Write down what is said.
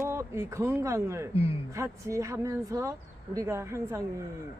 이 건강을 같이 하면서 우리가 항상 이